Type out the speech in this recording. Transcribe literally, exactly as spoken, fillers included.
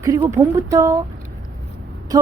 그리고 봄부터.